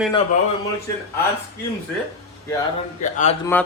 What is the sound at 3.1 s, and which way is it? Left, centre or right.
Speech, left.